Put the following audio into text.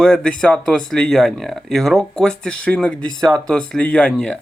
10-го слияния. Игрок Кости Шинок 10-го слияния.